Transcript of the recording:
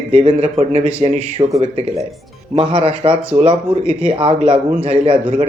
देवेंद्र फडणवीस यांनी शोक व्यक्त केला आहे. महाराष्ट्रात सोलापूर येथे आग लागून झालेल्या दुर्घटनेत.